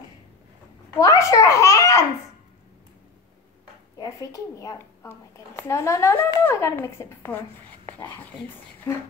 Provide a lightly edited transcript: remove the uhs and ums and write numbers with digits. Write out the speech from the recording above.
Wash your hands! You're freaking me out. Oh my goodness. No, no, no, no, no. I gotta mix it before that happens.